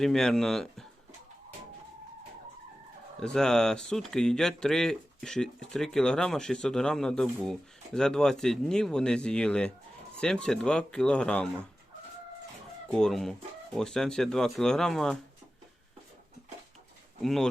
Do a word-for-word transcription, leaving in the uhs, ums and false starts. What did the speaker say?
Примерно за сутки їдять три, три кілограма шістсот грам на добу. За двадцять днів вони з'їли сімдесят два кілограма корму. Ось сімдесят два кілограма.